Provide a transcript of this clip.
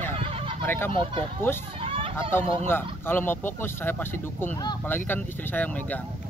Mereka mau fokus atau mau enggak. Kalau mau fokus saya pasti dukung, apalagi kan istri saya yang megang.